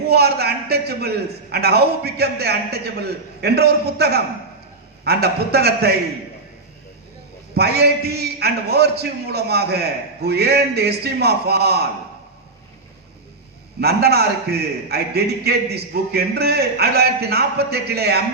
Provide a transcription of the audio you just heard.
Who are the untouchables and how become the untouchable என்ற ஒரு புத்தகம். அந்த புத்தகத்தை பையட்டி அண்ட் வர்ச்சு மூலமாக who earned the esteem of all, நந்தனாருக்கு I dedicate this book என்று 1948 .